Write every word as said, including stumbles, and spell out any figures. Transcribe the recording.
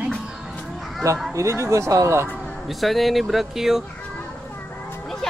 Lah, ini juga salah. Bisanya ini Brachio.